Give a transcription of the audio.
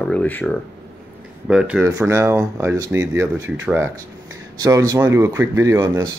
Really sure. But for now, I just need the other two tracks. So I just want to do a quick video on this.